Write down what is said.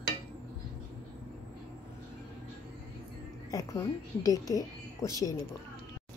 এখন ডেকে কষিয়ে নেব।